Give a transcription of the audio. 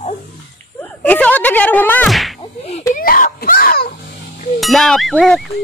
Isuot na gyud mo ma. Lapok. Lapok.